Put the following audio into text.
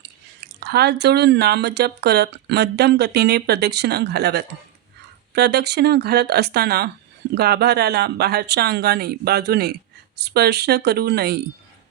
हात जोडून नामजप करत मध्यम गतीने प्रदक्षिणा घालाव्यात. प्रदक्षिणा घालत असताना गाभाऱ्याला बाहेरच्या अंगाने बाजूने स्पर्श करू नये.